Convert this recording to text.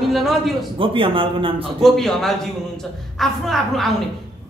नदियोस्। गोपी हमालको नाम छ। गोपी हमालजी हुनुहुन्छ। आफ्नो आफ्नो आउने।